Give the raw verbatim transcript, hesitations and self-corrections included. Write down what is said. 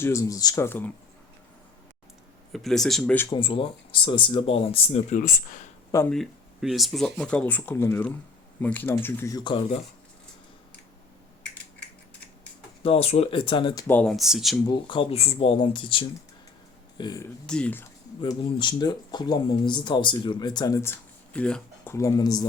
Cihazımızı çıkartalım. Ve PlayStation beş konsola sırasıyla bağlantısını yapıyoruz. Ben bir U S B uzatma kablosu kullanıyorum. Makinem çünkü yukarıda. Daha sonra Ethernet bağlantısı için, bu kablosuz bağlantı için e, değil ve bunun için de kullanmamanızı tavsiye ediyorum. Ethernet ile kullanmanız lazım.